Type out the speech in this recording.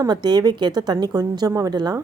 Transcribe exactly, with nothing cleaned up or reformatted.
நம்ம தேவைக்கேற்ற தண்ணி கொஞ்சமாக விடலாம்.